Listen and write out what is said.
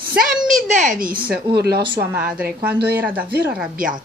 Sammy Davis! Urlò sua madre quando era davvero arrabbiata.